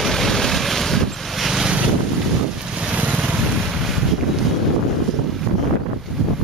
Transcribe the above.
(no speech)